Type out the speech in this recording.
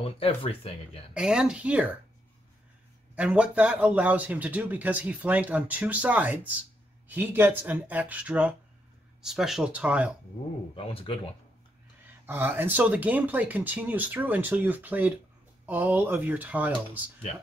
Everything again. And here. And what that allows him to do, because he flanked on two sides, he gets an extra special tile. Ooh, that one's a good one. And so the gameplay continues through until you've played all of your tiles. Yeah.